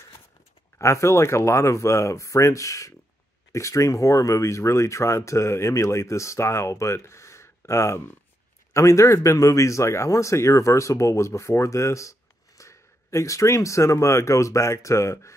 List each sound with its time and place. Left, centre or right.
0.7 s a man's voice: left